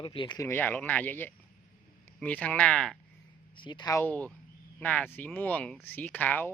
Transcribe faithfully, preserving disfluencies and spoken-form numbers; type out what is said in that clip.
ไปเปลี่ยนคืนไม่ยากหรอกหน้าเยอะแยะ มีทั้งหน้า สีเทา หน้าสีม่วง สีขาว